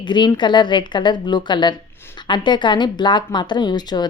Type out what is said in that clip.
Green colour, red colour, blue colour, అంతేకాని black మాత్రం use చేయవద్దు.